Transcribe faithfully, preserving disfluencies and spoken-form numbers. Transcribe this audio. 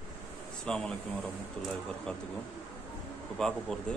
அஸ்ஸலாமு அலைக்கும் வரஹ்மத்துல்லாஹி வபரகாத்துஹு. இப்போ பார்க்க போகிறது.